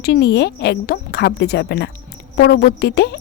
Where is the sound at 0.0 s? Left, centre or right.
Left.